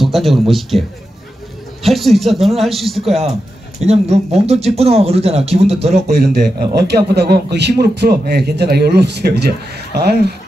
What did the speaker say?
독단적으로 멋있게. 할 수 있어. 너는 할 수 있을 거야. 왜냐면 너 몸도 찌뿌둥하고 그러잖아. 기분도 더럽고 이런데. 어깨 아프다고 그 힘으로 풀어. 예, 괜찮아. 올라오세요 이제. 아유.